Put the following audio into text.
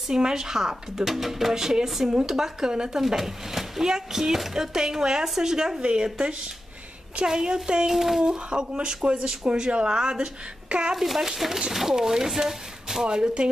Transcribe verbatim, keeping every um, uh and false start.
Assim mais rápido. Eu achei assim muito bacana também. E aqui eu tenho essas gavetas, que aí eu tenho algumas coisas congeladas, cabe bastante coisa. Olha, eu tenho